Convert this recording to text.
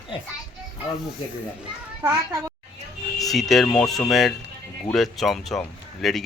আবার মুখ কেটে রাখে। শীতের মরশুমের গুড়ের চমচম লেডি।